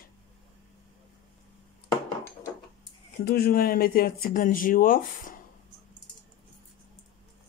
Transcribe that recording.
M toujou renmen mete yon ti grenn jiwòf.